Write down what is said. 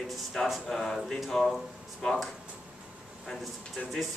It starts a little spark, and this